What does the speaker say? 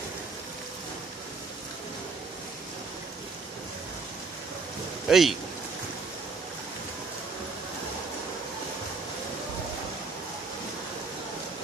はい。